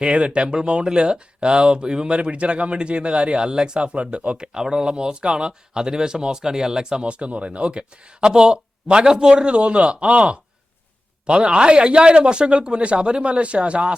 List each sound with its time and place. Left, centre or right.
0.0 s speech: right
4.4 s speech: centre
9.3 s speech: right